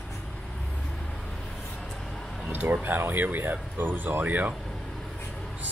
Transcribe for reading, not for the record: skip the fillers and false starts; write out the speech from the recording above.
On the door panel here we have Bose audio.